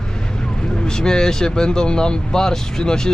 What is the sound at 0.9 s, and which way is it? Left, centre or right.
Speech, centre.